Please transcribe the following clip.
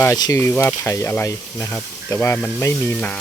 ว่าชื่อว่าไผ่อะไรนะครับ แต่ว่ามันไม่มีหนาม